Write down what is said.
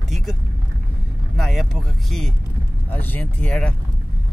Antiga, na época que a gente era.